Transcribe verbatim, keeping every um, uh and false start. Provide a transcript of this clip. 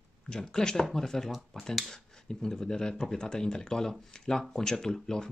Gen clește, mă refer la patent din punct de vedere proprietate intelectuală, la conceptul lor.